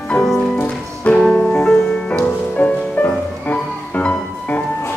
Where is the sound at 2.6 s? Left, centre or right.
Left.